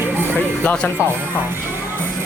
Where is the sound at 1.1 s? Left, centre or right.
Right.